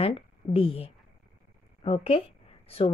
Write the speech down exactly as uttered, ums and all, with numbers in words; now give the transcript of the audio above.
And D A. Okay, so.